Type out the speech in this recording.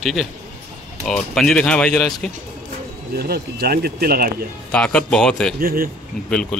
ठीक है। और पंजे दिखाएं भाई जरा इसके। देख रहा जान कितनी लगा रही है, ताकत बहुत है ये। बिल्कुल।